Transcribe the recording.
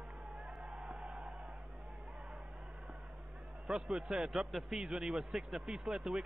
Prosper Utseya dropped Nafees when he was 6. Nafees still at the wicket.